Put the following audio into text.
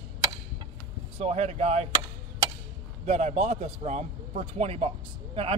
So I had a guy that I bought this from for 20 bucks. And I